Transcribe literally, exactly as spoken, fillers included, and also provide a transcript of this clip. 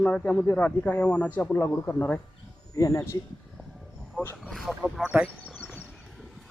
त्यामध्ये राधिका या वाणाची आपण लागवड करणार आहे बियाण्याची. पाहू शकता, हा आपला प्लॉट आहे.